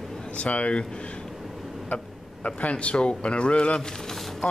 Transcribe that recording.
So a pencil and a ruler.